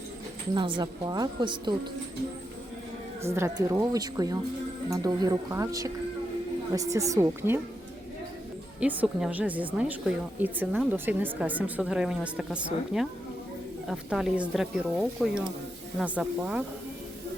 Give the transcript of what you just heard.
На запах ось тут з драпіровочкою, на довгий рукавчик. Ось ці сукні. І сукня вже зі знижкою, і ціна досить низька, 700 гривень ось така сукня. В талії з драпіровкою, на запах.